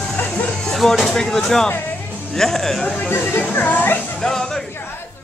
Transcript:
So what do you think of the jump? Yeah. Did you cry? No, I'm not gonna cry.